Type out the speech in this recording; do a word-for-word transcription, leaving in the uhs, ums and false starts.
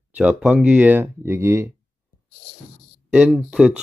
자판기에 여기 엔터.